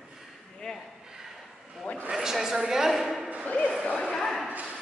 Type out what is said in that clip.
Yeah. Ready? Should I start again? Please, go again.